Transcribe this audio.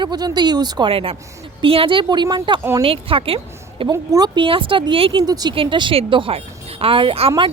পর্যন্ত ইউজ করে না। পেঁয়াজের পরিমাণটা অনেক থাকে এবং পুরো পেঁয়াজটা দিয়েই কিন্তু চিকেনটা সেদ্ধ হয়। আর আমার।